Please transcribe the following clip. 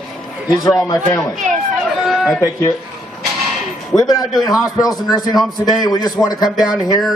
These are all my family. I thank you. We've been out doing hospitals and nursing homes today. We just want to come down here.